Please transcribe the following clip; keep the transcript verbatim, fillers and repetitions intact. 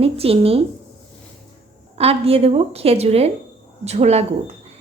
চিনি, আর দিয়ে দেবো খেজুরের ঝোলা গুড়।